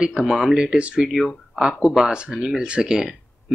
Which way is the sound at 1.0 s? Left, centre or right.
Centre.